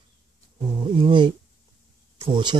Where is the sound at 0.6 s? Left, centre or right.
Centre.